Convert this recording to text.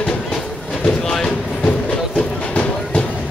3.